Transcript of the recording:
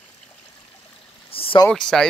So excited.